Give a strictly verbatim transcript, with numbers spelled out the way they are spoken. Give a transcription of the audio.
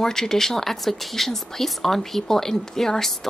More traditional expectations placed on people, and they are still